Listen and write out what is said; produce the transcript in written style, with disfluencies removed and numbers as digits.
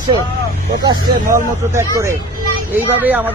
প্রকাশ্যে মলমূত্র ত্যাগ করে। এইভাবেই আমাদের।